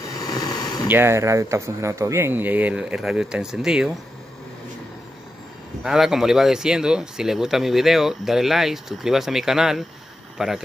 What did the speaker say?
Ya el radio está funcionando todo bien, y ahí el radio está encendido. Nada, como le iba diciendo, si le gusta mi video, dale like, suscríbase a mi canal para que